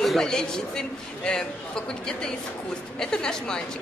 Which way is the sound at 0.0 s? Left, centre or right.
Centre.